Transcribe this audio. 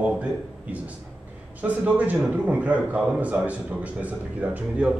Ovde izvesno. Šta se događa na drugom kraju kalema zavisi od toga šta je sa prekidačem i diodom.